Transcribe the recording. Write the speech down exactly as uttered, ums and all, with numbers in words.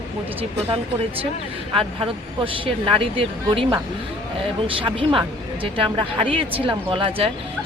মোদিজি প্রদান করেছেন। আর ভারতবর্ষের নারীদের গরিমা এবং স্বাভিমান যেটা আমরা হারিয়েছিলাম বলা যায়।